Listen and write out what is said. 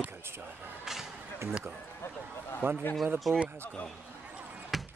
Coach driver in the goal, wondering where the ball has gone.